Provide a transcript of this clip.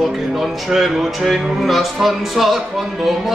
Che non c'è luce in una stanza quando.